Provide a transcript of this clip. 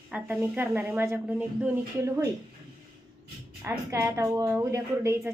आता मी करणार आहे, माझ्याकडून एक 2 किलो होईल. आज काय आता उद्या कुरडईचा.